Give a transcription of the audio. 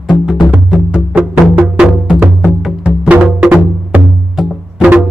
(no speech)